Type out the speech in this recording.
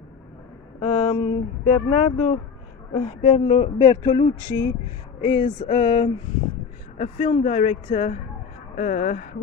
Bernardo Bertolucci is a film director.